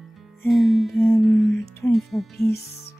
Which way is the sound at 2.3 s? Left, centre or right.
Left.